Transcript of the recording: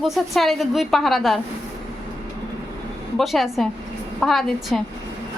গোছাচ্ছে, আর এই যে দুই পাহারাদার বসে আছে, পাহারা দিচ্ছে।